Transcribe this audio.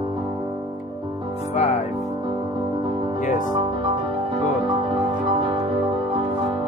5. Yes, good.